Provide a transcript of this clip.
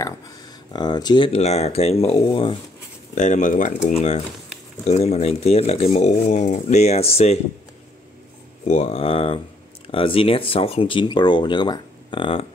Trước hết là cái mẫu đây là mời các bạn cùng hướng lên màn hình. Thứ nhất là cái mẫu DAC của Znet 609 Pro nha các bạn. Đó.